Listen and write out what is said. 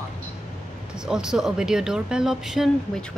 There's also a video doorbell option, which